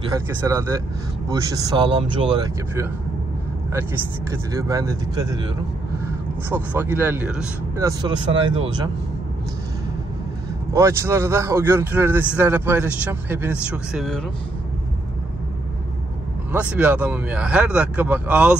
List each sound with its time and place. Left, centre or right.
0.1 s a man's voice: centre
6.5 s a man's voice: centre
10.7 s a man's voice: centre
16.5 s speech: centre